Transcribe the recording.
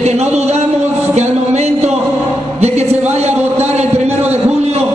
Que no dudamos que al momento de que se vaya a votar el 1 de julio,